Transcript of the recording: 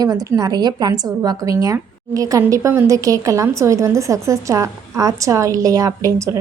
வந்துட்டு நிறைய பிளான்ட்ஸை உருவாக்குவீங்க. நீங்கள் கண்டிப்பாக வந்து கேட்கலாம், ஸோ இது வந்து சக்ஸஸ் ஆச்சா இல்லையா அப்படின்னு சொல்லிட்டு.